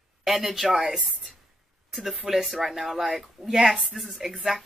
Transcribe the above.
energized to the fullest right now. Like, yes, this is exactly